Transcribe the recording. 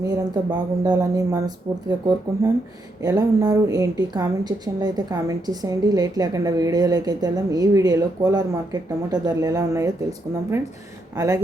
మీరంతా బాగుండాలని మనస్ఫూర్తిగా కోరుకుంటున్నాను. ఎలా ఉన్నారు ఏంటి కామెంట్ సెక్షన్లో అయితే కామెంట్ చేసేయండి. లేట్ లేకుండా వీడియోలోకి అయితే వెళ్దాం. ఈ వీడియోలో కోలార్ మార్కెట్ టమోటా ధరలు ఎలా ఉన్నాయో తెలుసుకుందాం ఫ్రెండ్స్. అలాగే.